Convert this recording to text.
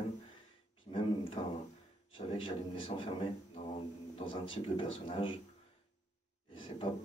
Puis même, enfin, je savais que j'allais me laisser enfermer dans un type de personnage. Et c'est pas.